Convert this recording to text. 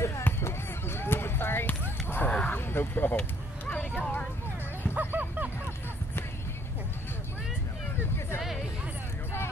Sorry. No problem. Pretty hard. What did you say?